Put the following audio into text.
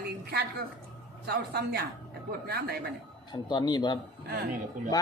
ลิงแคทก็เซาซ้ำเนี่ยแต่ปวดน้ำไหนบ้าเนี่ย ขั้นตอนนี้บ่ครับ นี่ก็คุณ